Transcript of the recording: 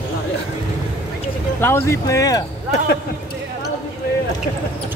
Lousy player. Lousy player. Lousy player.